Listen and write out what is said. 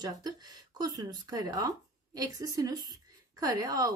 Olacaktır. Kosinüs kare A eksi sinüs kare A.